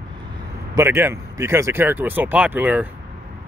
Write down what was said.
But again, because the character was so popular,